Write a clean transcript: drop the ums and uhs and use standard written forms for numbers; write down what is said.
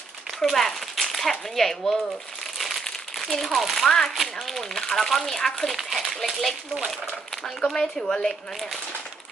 คือแบบแพ็คมันใหญ่เวอร์ กลิ่นหอมมากกลิ่นองุ่นนะคะ แล้วก็มีอะคริลิกแพ็คเล็กๆด้วย มันก็ไม่ถือว่าเล็กนะเนี่ย